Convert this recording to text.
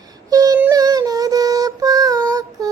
என் மனது.